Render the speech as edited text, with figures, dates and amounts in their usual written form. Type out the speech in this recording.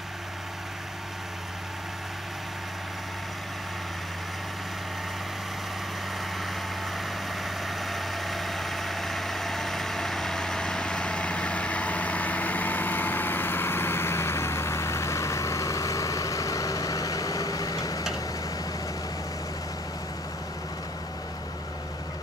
(no speech)